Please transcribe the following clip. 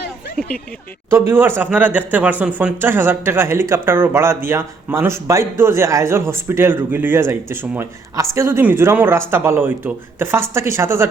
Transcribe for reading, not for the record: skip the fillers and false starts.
তো ভিউয়ার্স, আপনারা দেখতে পারছইন 50,000 টেকা হেলিকপ্টারর ভাড়া দিয়া মানুষ বাধ্য যে আইজল হসপিটাল রুগী লইয়া যাইতে সময়। আজকে যদি মিজোরামর রাস্তা ভালা অইতো, তে 5 থাকি 7 হাজার।